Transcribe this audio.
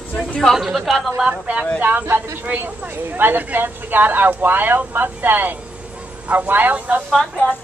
Folks, look on the left back down by the trees, by the fence. We got our wild Mustang. Our wild, no fun pass.